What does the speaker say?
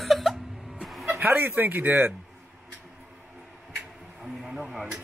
How do you think he did? I mean, I know how he